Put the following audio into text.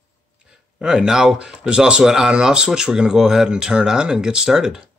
All right, now there's also an on and off switch. We're going to go ahead and turn it on and get started.